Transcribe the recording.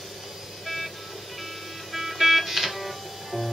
(no speech)